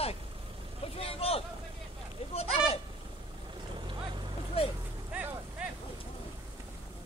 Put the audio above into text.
Which way you going? You going that way? Which way? Left, left.